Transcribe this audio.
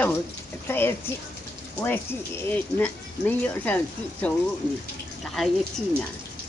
他要去，我要去，那没有上去走路呢，他还要去呢。